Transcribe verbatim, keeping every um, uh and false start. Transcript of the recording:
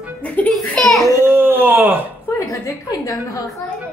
おお。声がでかいんだよな。